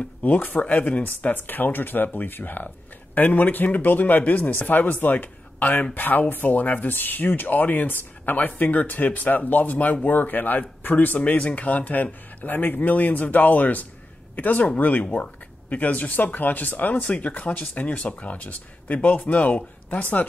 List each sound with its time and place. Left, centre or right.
0.2 s speech: left
1.3 s speech: left